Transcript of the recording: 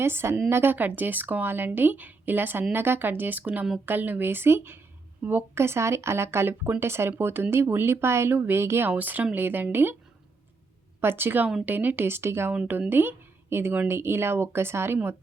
సన్నగా కట్ చేసుకోవాలండి. ఇలా సన్నగా కట్ చేసుకున్న ముక్కలను వేసి ఒక్కసారి అలా కలుపుకుంటే సరిపోతుంది. ఉల్లిపాయలు వేగే అవసరం లేదండి, పచ్చిగా ఉంటేనే టేస్టీగా ఉంటుంది. ఇదిగోండి, ఇలా ఒక్కసారి మొత్తం.